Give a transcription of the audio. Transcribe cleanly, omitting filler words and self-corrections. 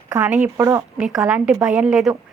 కానీ ఇప్పుడు నీకు అలాంటి భయం లేదు.